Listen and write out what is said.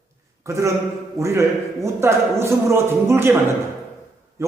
그들은 우리를 웃음으로 뒹굴게 만든다.